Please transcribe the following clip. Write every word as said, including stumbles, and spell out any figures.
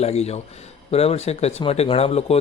લાગી જાઓ, બરાબર છે? કચ્છ માટે ઘણા લોકો.